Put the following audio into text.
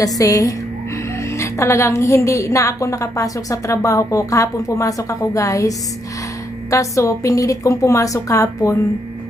Kasi talagang hindi na ako nakapasok sa trabaho ko. Kahapon pumasok ako, guys. Kaso pinilit kong pumasok kahapon.